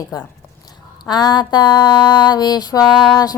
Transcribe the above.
आता विश्वास.